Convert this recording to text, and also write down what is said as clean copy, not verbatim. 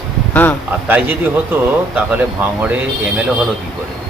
হ্যাঁ। আর তাই যদি হতো তাহলে ভাঙড়ে এমএলএ হলো কি করে?